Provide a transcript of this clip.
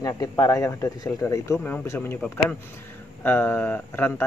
Penyakit parah yang ada di sel darah itu memang bisa menyebabkan rentan.